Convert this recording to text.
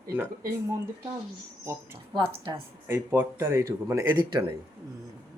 না। এই মন্দিরটা পথটা। পথটা আছে। এই পথটার এইটুকু, মানে এদিকটা নেই।